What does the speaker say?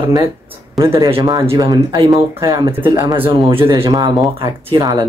ونقدر يا جماعة نجيبها من أي موقع مثل أمازون، موجودة يا جماعة المواقع كتير على.